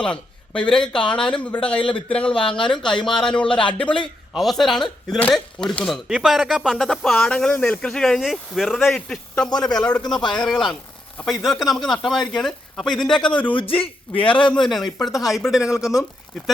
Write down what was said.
അപ്പൊ ഇവരെയൊക്കെ കാണാനും ഇവരുടെ കയ്യിലെ വിത്തനങ്ങൾ വാങ്ങാനും കൈമാറാനുമുള്ള ഒരു അടിപൊളി അവസരമാണ് ഇതിലൂടെ ഒരുക്കുന്നത്. ഈ പയറൊക്കെ പണ്ടത്തെ പാടങ്ങളിൽ നെൽകൃഷി കഴിഞ്ഞ് വെറുതെ ഇട്ട് ഇഷ്ടം പോലെ വിളവെടുക്കുന്ന പയറുകളാണ്. അപ്പൊ ഇതൊക്കെ നമുക്ക് നഷ്ടമായിരിക്കുകയാണ്. അപ്പൊ ഇതിന്റെയൊക്കെ രുചി വേറെ ഒന്ന് തന്നെയാണ്. ഇപ്പോഴത്തെ ഹൈബ്രിഡ് ഇനങ്ങൾക്കൊന്നും ഇത്ര.